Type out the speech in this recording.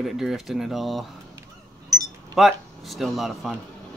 Good at drifting at all. But still a lot of fun.